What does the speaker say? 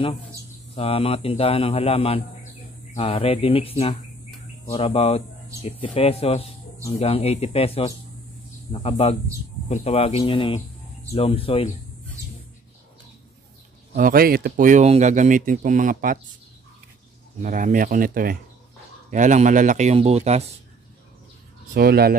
No, sa mga tindahan ng halaman, ready mix na for about 50 pesos hanggang 80 pesos. Nakabag kung tawagin nyo na eh, loam soil. Okay, ito po yung gagamitin kong mga pots. Marami ako nito eh. Kaya lang malalaki yung butas. So